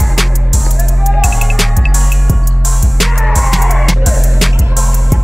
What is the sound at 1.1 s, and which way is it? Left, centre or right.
Music, centre.